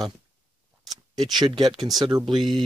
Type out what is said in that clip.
It should get considerably